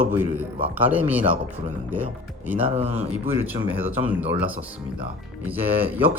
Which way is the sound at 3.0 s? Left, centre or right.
Centre.